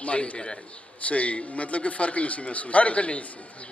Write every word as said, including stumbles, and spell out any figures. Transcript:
رہندے رہے۔ صحیح، مطلب کہ فرق نہیں سی محسوس؟ فرق نہیں سی۔